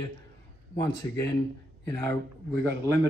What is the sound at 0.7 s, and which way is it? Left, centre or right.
Speech, centre.